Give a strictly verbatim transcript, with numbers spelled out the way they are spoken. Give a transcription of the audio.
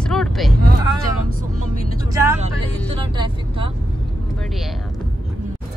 Road पे। हाँ, जब हम मम्मी ने छोड़ने जा रहे थे, इतना ट्रैफिक था। बढ़िया है।